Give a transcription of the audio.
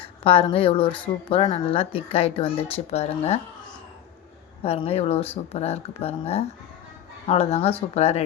பாருங்கள், எவ்வளோ ஒரு சூப்பராக நல்லா திக்காயிட்டு வந்துடுச்சு பாருங்கள். பாருங்கள், எவ்வளோ ஒரு சூப்பராக இருக்குது பாருங்கள். அவ்வளோதாங்க, சூப்பராக.